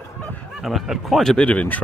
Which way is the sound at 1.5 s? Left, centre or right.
Centre.